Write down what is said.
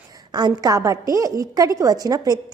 కాబట్టి ఇక్కడికి వచ్చిన ప్రతి